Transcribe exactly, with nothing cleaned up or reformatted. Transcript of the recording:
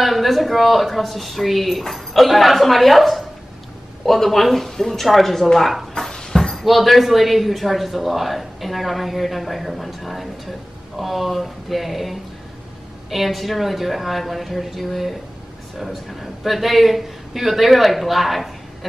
Um, there's a girl across the street. Oh, you found somebody else? Or the one who, who charges a lot? Well, there's a lady who charges a lot, and I got my hair done by her one time. It took all day, and she didn't really do it how I wanted her to do it, so it was kind of. But they, people, they were like black.